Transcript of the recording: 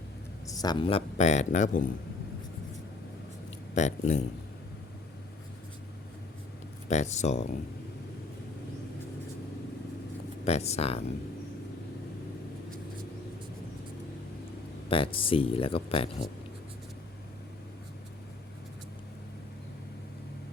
สำหรับ 8 นะครับผม 81 82 83 84 แล้วก็ 86